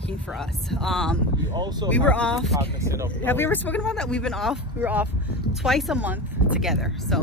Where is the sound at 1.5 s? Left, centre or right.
Centre.